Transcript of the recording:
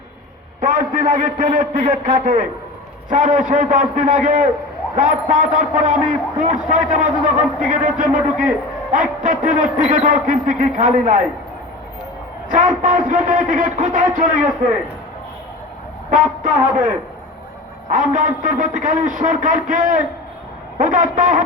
10 দিন আগে ট্রেনের টিকিট কাটে স্যার, সেই 10 দিন আগে রাত 12টার পরে আমি ভোর 6টা বাজে যখন টিকিটের জন্য ঢুকি, একটা ট্রেনের টিকিটও কিন্তু কি খালি নাই। 4-5 ঘন্টায় টিকিট কোথায় চলে গেছে? প্রাপ্ত হবে। আমরা অন্তর্বর্তীকালীন সরকারকে উদাত্ত।